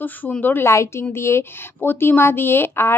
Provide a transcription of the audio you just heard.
সুন্দর লাইটিং দিয়ে, প্রতিমা দিয়ে। আর